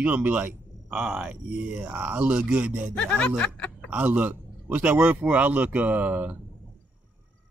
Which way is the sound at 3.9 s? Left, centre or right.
Right.